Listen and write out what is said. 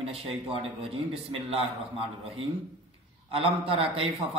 الشیطان الرجیم، بسم اللہ الرحمن الرحیم۔ الم تر کیف۔